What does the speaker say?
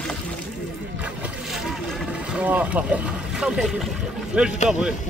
Leži tamo, ej.